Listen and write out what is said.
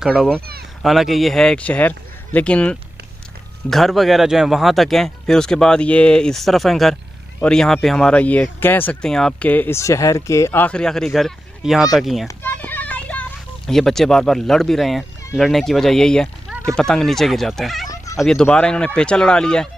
खड़ा हुआ हूँ। हालांकि ये है एक शहर, लेकिन घर वगैरह जो है वहाँ तक हैं, फिर उसके बाद ये इस तरफ हैं घर, और यहाँ पे हमारा ये कह सकते हैं आपके इस शहर के आखिरी आखिरी घर यहाँ तक ही हैं। ये बच्चे बार बार लड़ भी रहे हैं, लड़ने की वजह यही है कि पतंग नीचे गिर जाता है। अब ये दोबारा इन्होंने पेचा लड़ा लिया है।